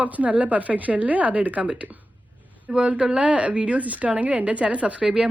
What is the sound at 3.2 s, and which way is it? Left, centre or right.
Speech, right.